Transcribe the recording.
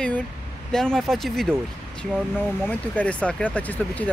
de a nu mai face videouri. Și în momentul în care s-a creat acest obicei de